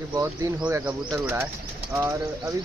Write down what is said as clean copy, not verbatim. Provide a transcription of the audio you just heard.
बहुत दिन हो गया कबूतर उड़ाए और अभी।